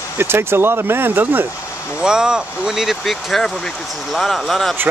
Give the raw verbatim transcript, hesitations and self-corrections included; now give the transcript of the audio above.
It takes a lot of men, doesn't it? Well, we need to be careful because there's a lot of, lot of.